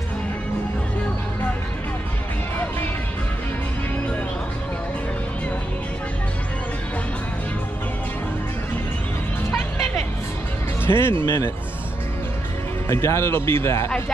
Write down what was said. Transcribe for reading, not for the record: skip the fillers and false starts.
10 minutes. 10 minutes. I doubt it'll be that. I